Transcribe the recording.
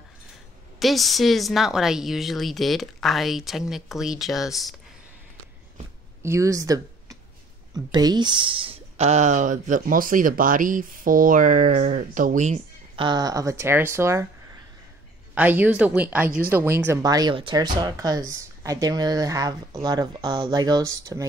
This is not what I usually did. I technically just used the base, mostly the body for the wing of a pterosaur. I used the wings and body of a pterosaur because I didn't really have a lot of Legos to make.